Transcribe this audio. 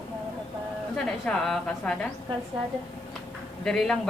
Unsa na siya, kalsada? Kalsada. Diri lang ba?